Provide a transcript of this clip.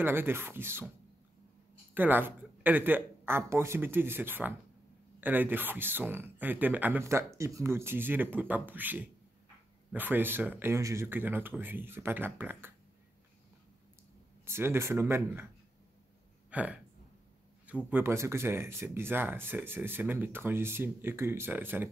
Avait des frissons. Elle était à proximité de cette femme. Elle a eu des frissons. Elle était en même temps hypnotisée, elle ne pouvait pas bouger. Mes frères et sœurs, ayons Jésus-Christ dans notre vie. Ce n'est pas de la blague. C'est un des phénomènes. Hein. Si vous pouvez penser que c'est bizarre, c'est même étrangissime et que ça n'est